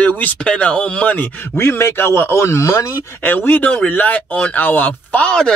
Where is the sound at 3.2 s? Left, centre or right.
Left.